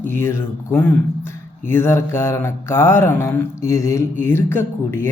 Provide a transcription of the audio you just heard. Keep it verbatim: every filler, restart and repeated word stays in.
இருக்கும். இதற்கான காரணம் இதில் இருக்கக்கூடிய.